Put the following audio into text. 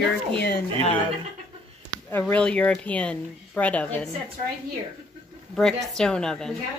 European, a real European bread oven. It sits right here. Brick stone oven.